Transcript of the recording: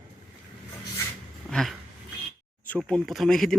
চ' পোনপ্ৰথমে।